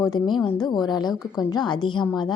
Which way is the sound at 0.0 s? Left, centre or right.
Centre.